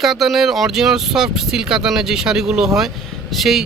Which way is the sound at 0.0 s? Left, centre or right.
Centre.